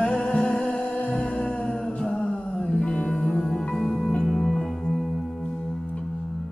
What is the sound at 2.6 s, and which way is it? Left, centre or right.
Music, left.